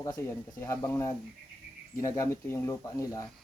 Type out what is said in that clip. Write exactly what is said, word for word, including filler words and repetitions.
Kasi yun, kasi habang nag ginagamit ko yung lupa nila,